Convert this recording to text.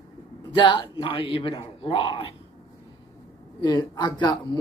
That's not even a lie. And I got more.